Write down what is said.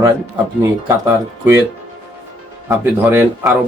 আপনি কাতার, কুয়েত, আপনি ধরেন আরব।